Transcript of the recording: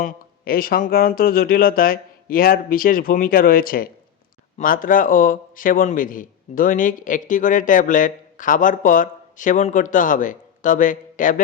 এই সংক্রান্ত জটিলতায় ইহার বিশেষ ভূমিকা রয়েছে। মাত্রা ও সেবনবিধি: দৈনিক একটি করে ট্যাবলেট খাবার পর সেবন করতে হবে। তবে ট্যাবলেট।